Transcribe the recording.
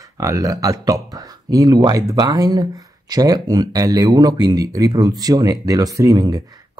al top. In Widevine c'è un L1, quindi riproduzione dello streaming.